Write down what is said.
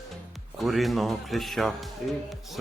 Куріного кліща. І все.